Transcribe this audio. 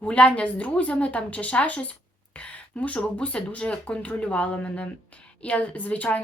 Гуляння з друзями там чи ще щось. Тому що бабуся дуже контролювала мене. Я, звичайно,